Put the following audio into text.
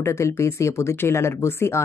கூட்டத்தில் பேசிய பொதுச் செயலாளர் புஸ்ஸி.